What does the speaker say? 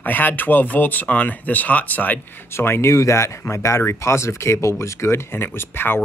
I had 12 volts on this hot side, so I knew that my battery positive cable was good and it was powered.